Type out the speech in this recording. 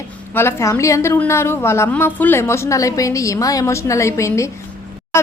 వాళ్ళ ఫ్యామిలీ అందరూ ఉన్నారు. వాళ్ళ అమ్మ ఫుల్ ఎమోషనల్ అయిపోయింది, ఈమా ఎమోషనల్ అయిపోయింది.